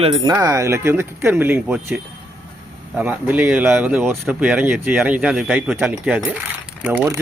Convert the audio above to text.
எதுக்குன்னா இதில் வந்து கிக்கர் மில்லிங் போச்சு. ஆமாம், மில்லிங்கில் வந்து ஒரு ஸ்டெப்பு இறங்கிடுச்சு. இறங்கிச்சா அது டைட் வச்சா நிற்காது. இந்த.